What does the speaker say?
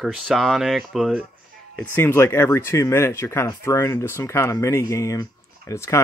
or Sonic, but it seems like every 2 minutes you're kind of thrown into some kind of mini game, and it's kind